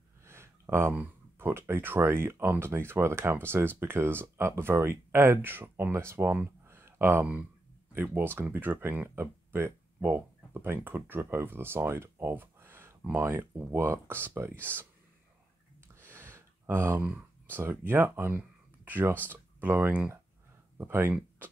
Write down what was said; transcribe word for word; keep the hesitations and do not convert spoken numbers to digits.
um, put a tray underneath where the canvas is, because at the very edge on this one, um, it was gonna be dripping a bit. Well, the paint could drip over the side of my workspace. Um, so yeah, I'm just blowing the paint